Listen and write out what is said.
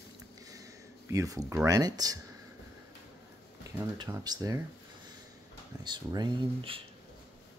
Beautiful granite countertops there. Nice range.